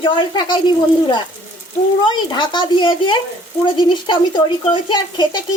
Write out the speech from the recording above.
জল ঠেকাইনি বন্ধুরা, পুরোই ঢাকা দিয়ে দিয়ে পুরো জিনিসটা আমি তৈরি করেছি। আর খেতে কি